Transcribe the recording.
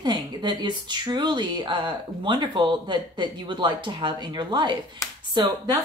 That is truly wonderful that you would like to have in your life. So that's